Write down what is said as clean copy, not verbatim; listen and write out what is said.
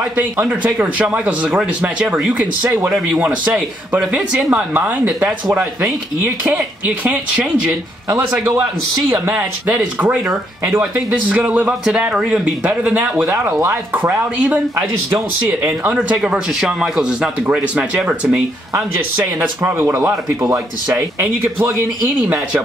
I think Undertaker and Shawn Michaels is the greatest match ever, you can say whatever you want to say, but if it's in my mind that that's what I think, you can't change it unless I go out and see a match that is greater. And do I think this is going to live up to that or even be better than that without a live crowd even? I just don't see it. And Undertaker versus Shawn Michaels is not the greatest match ever to me. I'm just saying that's probably what a lot of people like to say. And you could plug in any matchup.